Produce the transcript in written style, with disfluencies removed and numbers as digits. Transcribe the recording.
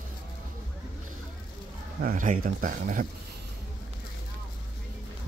ผ้าไทยต่างๆนะครับ